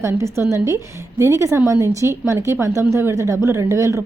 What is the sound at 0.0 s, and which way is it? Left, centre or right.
A woman's voice, right.